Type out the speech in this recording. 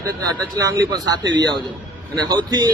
ટચલા આંગળી પણ સાથે વી આવજો. અને સૌથી.